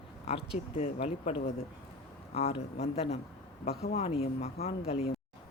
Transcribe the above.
அர்ச்சித்து வழிபடுவது. 6. வந்தனம். பகவானையும் மகான்களையும்.